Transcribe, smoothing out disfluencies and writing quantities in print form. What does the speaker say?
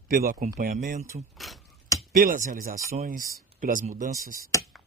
Pelo acompanhamento, pelas realizações, pelas mudanças.